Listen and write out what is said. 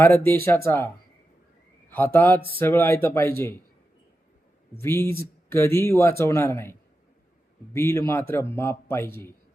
भारत देशाचा हातात सगळं आयतं पाहिजे. वीज कधीही वाचवणार नाही, बिल मात्र माफ पाहिजे.